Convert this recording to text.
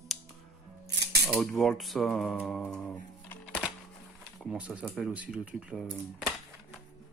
À Oddworld, tout ça. Comment ça s'appelle aussi le truc là?